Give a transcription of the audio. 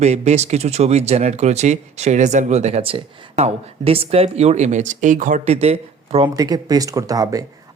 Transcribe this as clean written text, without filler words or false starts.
বেশ কিছু ছবি জেনারেট করেছি, সেই রেজাল্টগুলো দেখাচ্ছে। নাও describe your image, এই ঘরটিতে প্রম্পটটিকে পেস্ট করতে হবে।